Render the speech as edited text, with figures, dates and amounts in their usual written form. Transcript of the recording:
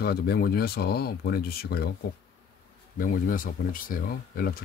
가지고 메모 좀 해서 보내주시고요. 꼭 메모 좀 해서 보내주세요. 연락처.